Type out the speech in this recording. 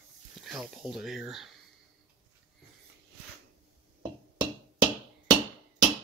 Help hold it here.